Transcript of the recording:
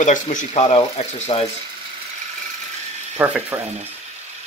With our Smooshy-cado exercise. Perfect for enemas.